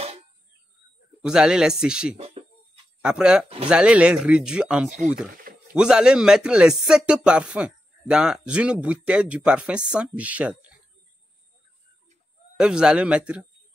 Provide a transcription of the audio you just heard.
Vous allez les sécher. Après, vous allez les réduire en poudre. Vous allez mettre les 7 parfums dans une bouteille du parfum Saint-Michel. Et vous allez mettre.